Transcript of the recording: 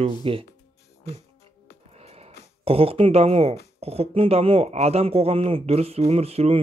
Құқықтың дамуы. Құқықтың дамуы адам қоғамның дұрыс өмір сүруін.